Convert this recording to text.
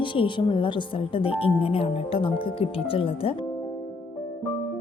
ശേഷമുള്ള റിസൾട്ട് ഇത് ഇങ്ങനെയാണ് കേട്ടോ നമുക്ക് കിട്ടിയിട്ടുള്ളത്.